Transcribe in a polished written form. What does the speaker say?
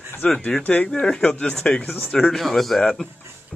Is there a deer tag there? He'll just take a sturgeon with that.